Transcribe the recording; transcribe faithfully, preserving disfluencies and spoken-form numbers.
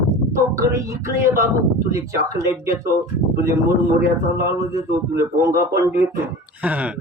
तो करे, इकडे ये बाबू, तुले चॉकलेट देतो, तुले मुरमुऱ्याचा लाडू देतो, तुले पोंगा पण देतो.